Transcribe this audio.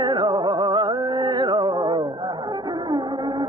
(no speech)